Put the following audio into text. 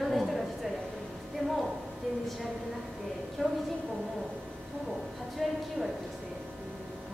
ろんな人が実はやってるんです。でも全然知られてなくて、競技人口もほぼ8割9割女性。